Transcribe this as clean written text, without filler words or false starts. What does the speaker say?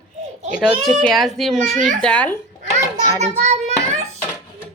এটা হচ্ছে পেঁয়াজ দিয়ে মুসুরির ডাল। আর।